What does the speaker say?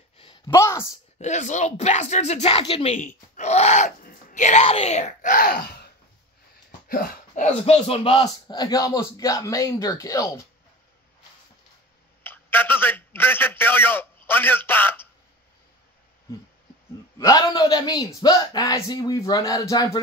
Boss, this little bastard's attacking me! Get out of here! That was a close one, boss. I almost got maimed or killed. That was a mission failure on his part. I don't know what that means, but I see we've run out of time for